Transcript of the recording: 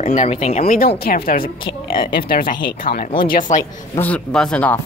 And everything, and we don't care if there's a hate comment. We'll just like buzz it off.